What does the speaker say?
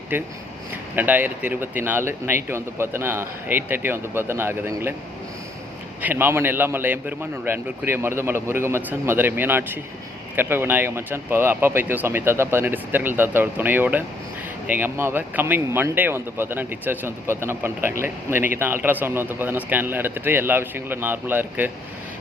8/2024 night வந்து பார்த்தோன்னா 8:30 வந்து பார்த்தோன்னா ஆகுதுங்களே. என் மாமன் எல்லாம் வல்ல எம்பெருமான், என்னுடைய அன்பிற்குரிய மருதமலை முருகமச்சான், மதுரை மீனாட்சி, கற்பக விநாயக மச்சான், அப்பா பைத்தியசாமி தாத்தா, 18 சித்தர்கள் தாத்தா துணையோடு எங்கள் அம்மாவை கம்மிங் மண்டே வந்து பார்த்தோன்னா டிஸ்சார்ஜ் வந்து பார்த்தோன்னா பண்ணுறாங்களே. இன்றைக்கி தான் அல்ட்ராசவுண்ட் வந்து பார்த்தோன்னா ஸ்கேனில் எடுத்துகிட்டு எல்லா விஷயங்களும் நார்மலாக இருக்குது.